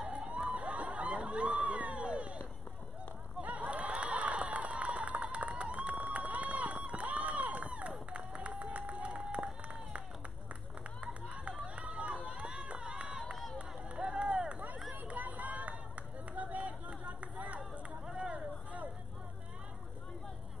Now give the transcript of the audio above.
Let's go, babe. Don't drop your bat. Don't drop your bat. Let's go.